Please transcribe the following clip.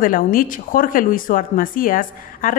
De la UNICH, Jorge Luis Zuart Macías, ha